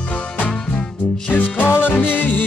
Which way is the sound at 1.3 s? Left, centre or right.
Left.